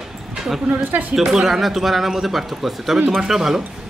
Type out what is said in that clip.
Tofu নুডলসটা সিদ্ধ। Tofu রান্না তোমার রান্নার মধ্যে পার্থক্য আছে, তবে তোমারটাও ভালো।